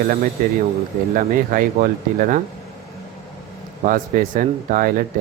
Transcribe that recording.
எல்லாமே தெரியும் உங்களுக்கு. எல்லாமே ஹை குவாலிட்டியில் தான். Wash basin, toilet.